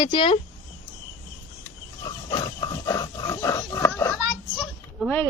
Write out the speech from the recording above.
হয়ে।